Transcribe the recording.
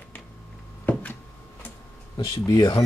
This should be